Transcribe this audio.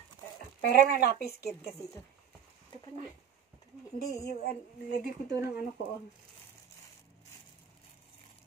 Pera ng lapis kit kasi. Ito pa ni. Hindi, yung, lagay ko to ng ano ko. Oh.